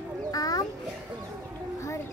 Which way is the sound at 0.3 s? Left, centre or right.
Left.